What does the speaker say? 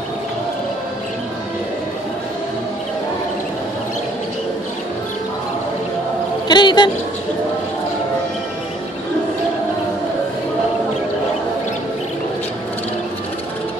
Get it, Ethan.